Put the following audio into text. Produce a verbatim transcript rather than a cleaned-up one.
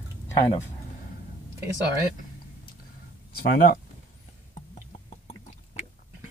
Kind of. Tastes alright. Let's find out.